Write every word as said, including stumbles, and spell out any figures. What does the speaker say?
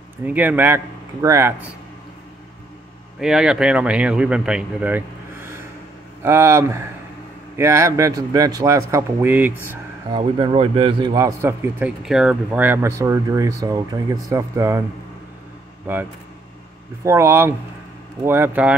And again, Mac, congrats. Yeah, I got paint on my hands. We've been painting today. Um, yeah, I haven't been to the bench the last couple weeks. Uh, we've been really busy. A lot of stuff to get taken care of before I have my surgery, so trying to get stuff done. But before long, we'll have time.